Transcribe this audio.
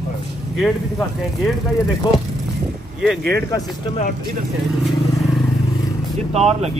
Gate भी दिखाते हैं। गेट का ये देखो, ये गेट का सिस्टम है, इधर से ये तार लगी।